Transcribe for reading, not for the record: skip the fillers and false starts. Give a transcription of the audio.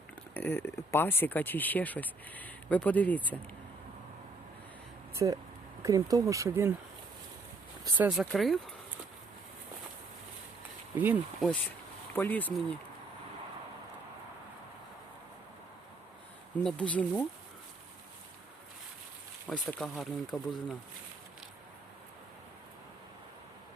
Пасіка чи ще щось. Ви подивіться. Це крім того, що він все закрив, він ось поліз мені на бузину. Ось така гарненька бузина.